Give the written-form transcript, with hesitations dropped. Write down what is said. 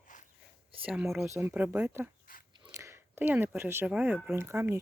Вся морозом прибита. Та я не переживаю, брунькам.